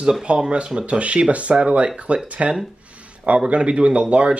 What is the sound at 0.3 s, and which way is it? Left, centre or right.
Speech, right.